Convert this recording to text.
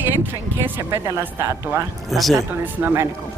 Entra in chiesa e vede la statua di San Domenico.